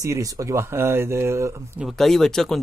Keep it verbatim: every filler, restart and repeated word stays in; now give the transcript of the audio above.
Series, ஓகேவா? இது இப்போ கை வச்சா கொஞ்சம்.